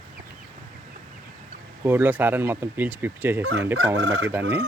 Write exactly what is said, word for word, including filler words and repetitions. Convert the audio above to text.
కోడిలో సారాన్ని మొత్తం పీల్చి పిప్పి చేసేసినాయండి పాములు మట్టి దాన్ని.